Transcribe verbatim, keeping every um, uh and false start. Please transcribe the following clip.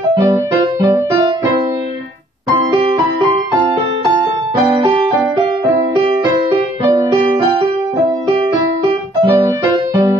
(no speech)